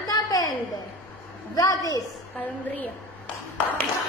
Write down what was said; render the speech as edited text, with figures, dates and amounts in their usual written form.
45. Δάδης. Καλανδρία.